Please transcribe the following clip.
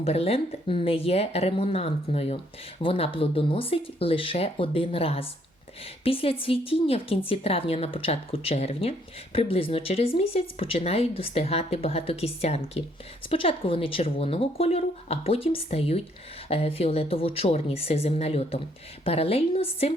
Камберленд не є ремонантною. Вона плодоносить лише один раз. Після цвітіння в кінці травня на початку червня, приблизно через місяць, починають достигати багатокістянки. Спочатку вони червоного кольору, а потім стають фіолетово-чорні з сизим нальотом. Паралельно з цим